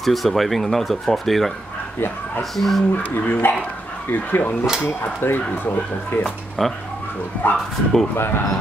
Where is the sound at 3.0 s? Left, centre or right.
Left.